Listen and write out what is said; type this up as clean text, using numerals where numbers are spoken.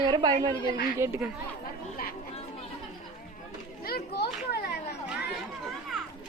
வேற பயமா இருக்கு, எதுக்குன்னு கேட்டுக்க. கோகோ விளையாடுறாங்க.